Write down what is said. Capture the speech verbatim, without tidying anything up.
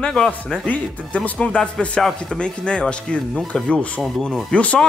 Negócio, né? E temos convidado especial aqui também que, né, eu acho que nunca viu o som do Uno. Viu o som?